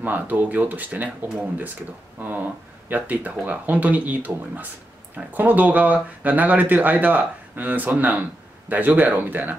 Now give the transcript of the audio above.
同業としてね思うんですけど、やっていった方が本当にいいと思います。はい、この動画が流れてる間は、そんなん大丈夫やろみたいな。